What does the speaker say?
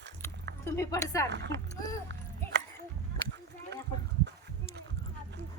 तुम्ही पडसाल.